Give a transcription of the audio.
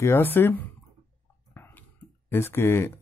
Que hace es que